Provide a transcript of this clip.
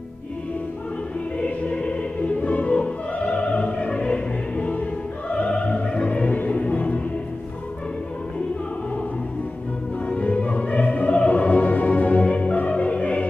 (no speech)